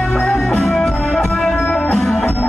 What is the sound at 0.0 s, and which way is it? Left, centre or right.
Music, centre.